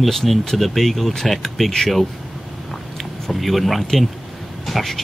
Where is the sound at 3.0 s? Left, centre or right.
Centre.